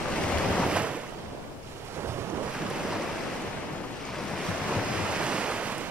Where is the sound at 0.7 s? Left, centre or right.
Centre.